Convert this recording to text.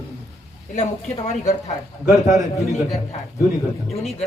એટલે મુખ્ય તમારી ગરથાર. ગરથાર, જૂની ગરથાર, જૂની ગરથાર. જૂની.